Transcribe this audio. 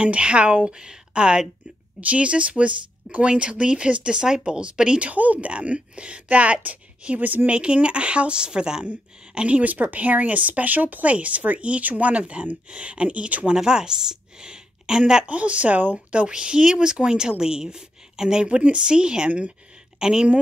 And how Jesus was going to leave his disciples, but he told them that he was making a house for them and he was preparing a special place for each one of them and each one of us. And that also, though he was going to leave and they wouldn't see him anymore,